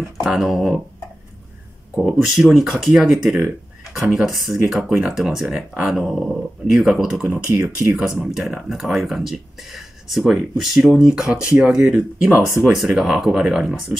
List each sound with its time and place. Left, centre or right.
0.2 s speech: centre
2.0 s speech: centre
7.2 s speech: centre